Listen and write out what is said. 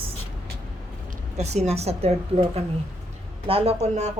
Kasi nasa third floor kami. Lalo ko na.